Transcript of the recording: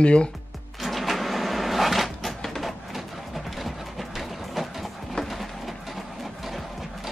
New.